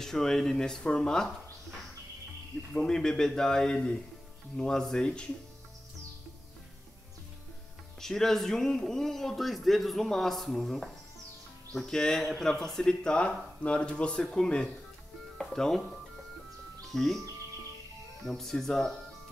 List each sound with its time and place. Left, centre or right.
0.0 s a man's voice: centre
2.7 s a man's voice: centre
8.0 s a man's voice: centre
18.3 s a man's voice: centre